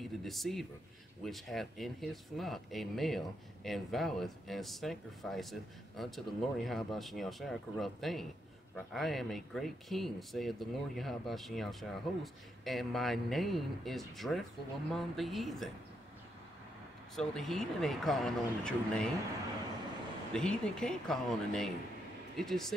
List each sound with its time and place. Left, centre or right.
0.0 s speech: centre
17.1 s speech: centre
20.3 s speech: centre